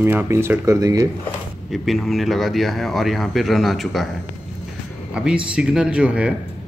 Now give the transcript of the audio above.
हम यहाँ पे इंसर्ट कर देंगे। ये पिन हमने लगा दिया है और यहाँ पे रन आ चुका है। अभी सिग्नल जो है।